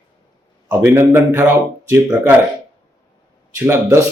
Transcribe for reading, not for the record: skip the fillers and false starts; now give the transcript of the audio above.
અભિનંદન ઠરાવ જે પ્રકારે છેલ્લા 10